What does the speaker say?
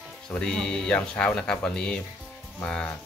สวัสดียามเช้านะครับ วันนี้มา